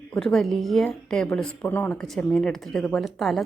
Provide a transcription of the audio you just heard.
ഒരു വലിയ table spoon ഉണക്ക ചെമ്മീൻ എടുത്തിട്ട് ഇതുപോലെ തല